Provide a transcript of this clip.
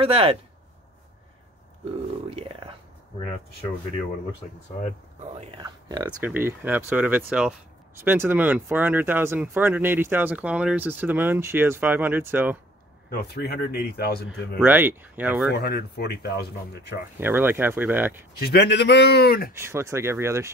That. Ooh, yeah. We're gonna have to show a video what it looks like inside. Oh, yeah. Yeah, that's gonna be an episode of itself. Spin to the moon, 400,000, 480,000 kilometers is to the moon. She has 500, so. No, 380,000 to the moon. Right. Yeah, we're 440,000 on the truck. Yeah, we're like halfway back. She's been to the moon! She looks like every other.